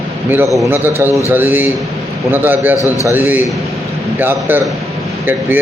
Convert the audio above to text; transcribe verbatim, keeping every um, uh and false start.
మీరు ఒక ఉన్నత చదువులు చదివి, ఉన్నత అభ్యాసం చదివి, డాక్టర్.